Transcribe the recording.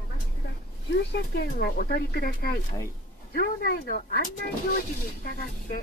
駐車券をお取りください。はい。場内の案内表示に従って。